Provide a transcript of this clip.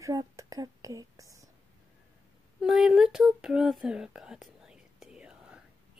Dropped the cupcakes. My little brother got an idea.